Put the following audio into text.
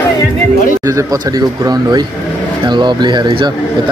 यो चाहिँ पछाडिको ग्राउन्ड हो है, यहाँ लभ लेखेको रहेछ। यता।